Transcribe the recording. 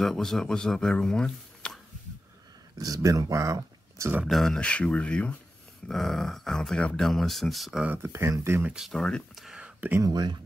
What's up, what's up, everyone? This has been a while since I've done a shoe review. I don't think I've done one since the pandemic started. But anyway,